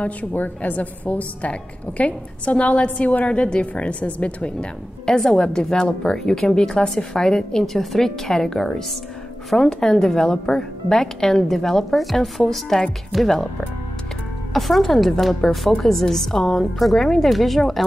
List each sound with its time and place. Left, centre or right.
0.0 s a woman's voice: left
5.0 s a woman's voice: centre
5.3 s a woman's voice: left
6.1 s a woman's voice: centre
14.5 s a woman's voice: centre